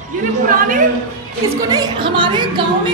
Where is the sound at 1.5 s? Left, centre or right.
Centre.